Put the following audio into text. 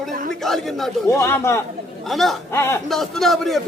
காலிக்கு நாட்டம். ஓ ஆமா. ஆனா இந்த அஸ்தினாபுரிய.